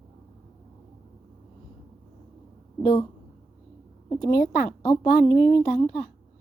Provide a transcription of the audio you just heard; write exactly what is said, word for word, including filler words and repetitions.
ดู มันจะมีหน้าต่าง เอาบ้านนี้ไม่มีตังค์ค่ะ